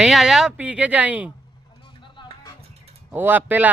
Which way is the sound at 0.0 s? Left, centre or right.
Centre.